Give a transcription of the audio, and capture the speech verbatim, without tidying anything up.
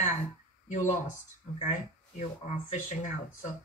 You lost, okay? You are fishing out. So.